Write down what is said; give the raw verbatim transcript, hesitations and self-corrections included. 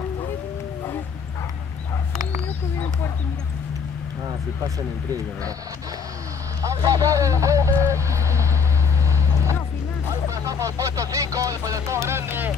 Hay un loco bien fuerte, mira. Ah, se pasan entre ellos, ¿verdad? No, filmá. Pasamos al puesto cinco, el pelotón grande.